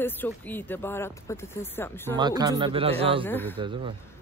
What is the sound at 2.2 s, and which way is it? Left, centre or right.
Speech, centre.